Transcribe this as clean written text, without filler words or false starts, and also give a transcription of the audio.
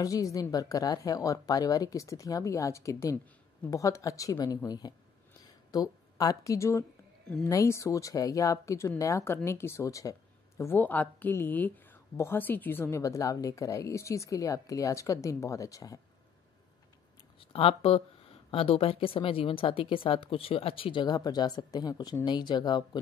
Energy इस दिन बरकरार है और पारिवारिक स्थितियां भी आज के दिन बहुत अच्छी बनी हुई हैं। तो आपकी जो नई सोच है या आपके जो नया करने की सोच है वो आपके लिए बहुत सी चीज़ों में बदलाव लेकर आएगी। इस चीज़ के लिए आपके लिए आज का दिन बहुत अच्छा है। आप दोपहर के समय जीवन साथी के साथ कुछ अच्छी जगह पर जा सकते हैं, कुछ नई जगह आपको।